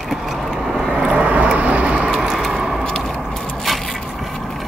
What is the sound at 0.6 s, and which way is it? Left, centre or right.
Vehicle, centre.